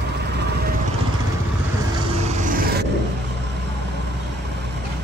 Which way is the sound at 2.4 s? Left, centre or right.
Right.